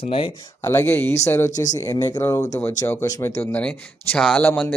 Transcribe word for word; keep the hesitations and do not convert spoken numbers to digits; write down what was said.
అలాగే ఈసారి వచ్చేసి ఎన్ని ఎకరాలు అయితే వచ్చే అవకాశం అయితే ఉందని చాలామంది.